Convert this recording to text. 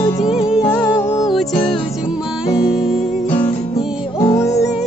Ji ya u chu jing mai. Ni o le.